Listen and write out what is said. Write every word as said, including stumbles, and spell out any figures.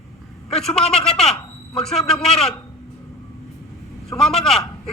Kahit sumama ka pa, mag-serve ng warrant. Sumama ka.